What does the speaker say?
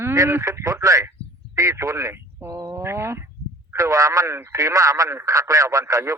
เด่นสุดๆ เลย 40 นี่ โอ้ คือว่ามันที่มามันคักแล้ว มันก็อยู่